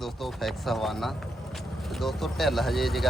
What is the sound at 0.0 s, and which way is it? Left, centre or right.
Speech, centre.